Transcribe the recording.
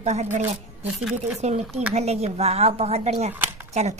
बहुत बढ़िया, जेसीबी तो इसमें मिट्टी भर लेगी। वाह बहुत बढ़िया। चलो।